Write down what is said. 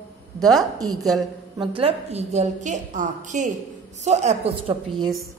The eagle मतलब eagle के आंखें, सो एपोस्ट्रोफी एस।